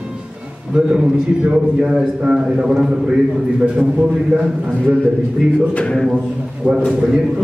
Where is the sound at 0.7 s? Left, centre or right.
Centre.